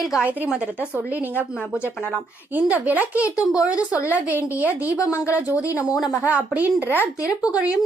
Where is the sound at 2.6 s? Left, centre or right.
Centre.